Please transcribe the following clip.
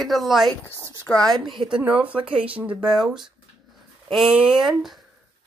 To like, subscribe, hit the notification bells, and.